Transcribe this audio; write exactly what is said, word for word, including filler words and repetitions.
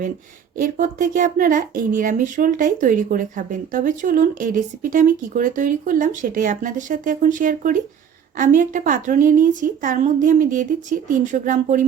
এরপর থেকে আপনারা এই নিরামিষ রোলটাই তৈরি করে খাবেন। তবে চলুন, এই রেসিপিটা আমি কি করে তৈরি করলাম সেটাই আপনাদের সাথে এখন শেয়ার করি। আমি একটা পাত্র নিয়ে নিয়েছি, তার মধ্যে আমি দিয়ে দিচ্ছি তিনশো গ্রাম পরিমাণ।